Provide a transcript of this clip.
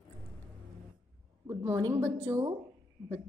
Good morning बच्चों।